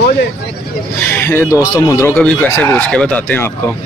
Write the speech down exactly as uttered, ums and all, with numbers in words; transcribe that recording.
ये दोस्तों, मुंदरों के भी पैसे पूछ के बताते हैं आपको।